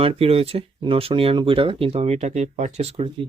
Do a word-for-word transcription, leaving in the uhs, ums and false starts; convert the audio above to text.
MRP রয়েছে নশো নিরানব্বই টাকা, কিন্তু আমি এটাকে পারচেস করেছি।